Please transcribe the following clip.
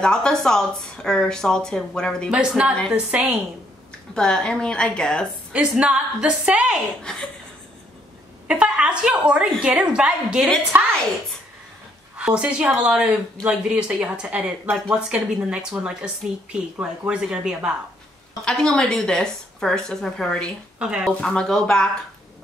Without the salt or salted, whatever they But it's not the same. But I mean, I guess. It's not the same. If I ask you to order, get it right, get it tight. Well, since you have a lot of like videos that you have to edit, like what's gonna be the next one? Like a sneak peek, like what is it gonna be about? I think I'm gonna do this first as my priority. Okay. I'm gonna go back.